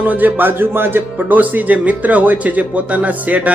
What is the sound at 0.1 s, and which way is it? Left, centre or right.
Speech, right.